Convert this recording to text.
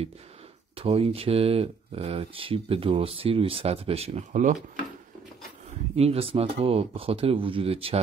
تا اینکه چیپ به درستی روی سطح بشینه. حالا این قسمت ها به خاطر وجود.